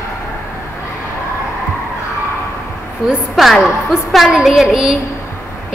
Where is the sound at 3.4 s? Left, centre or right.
Centre.